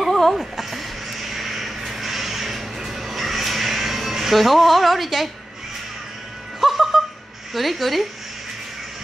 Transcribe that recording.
Hố hố. Cười hố hố đó đi chị. Cười đi, cười đi.